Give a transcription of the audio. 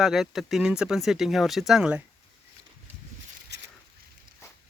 बाग आहेत, त्या तिन्हींचं पण सेटिंग ह्या वर्षी चांगलं आहे.